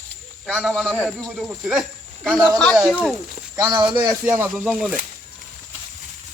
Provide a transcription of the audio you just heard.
কানা বানা বিপদে পড়ছি রে। কানা ভালো আছে, কানা ভালো আছি আমাজন জঙ্গলে।